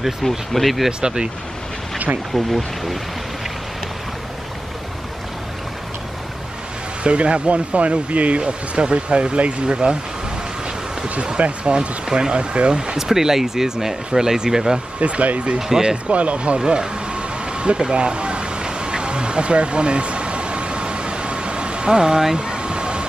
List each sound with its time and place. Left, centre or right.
0.5 s speech: centre
1.0 s speech: right
2.3 s speech: centre
7.0 s speech: right
8.4 s speech: right
11.3 s speech: right
12.1 s speech: right
12.9 s speech: centre
15.0 s speech: right
16.5 s vehicle: right
17.9 s a sound: right
22.4 s air conditioning: right